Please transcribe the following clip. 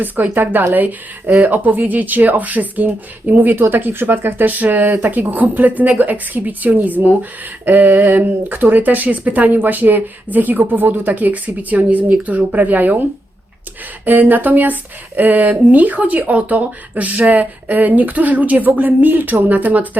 Wszystko i tak dalej, opowiedzieć o wszystkim. I mówię tu o takich przypadkach też takiego kompletnego ekshibicjonizmu, który też jest pytaniem właśnie, z jakiego powodu taki ekshibicjonizm niektórzy uprawiają. Natomiast mi chodzi o to, że niektórzy ludzie w ogóle milczą na temat